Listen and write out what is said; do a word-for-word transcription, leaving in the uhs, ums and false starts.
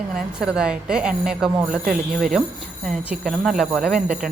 ഇങ്ങനെ ചെറുതായിട്ട് എണ്ണയൊക്കെ മുകളിൽ തെളിഞ്ഞു വരും. ചിക്കനും നല്ലപോലെ വെന്തിട്ടുണ്ട്.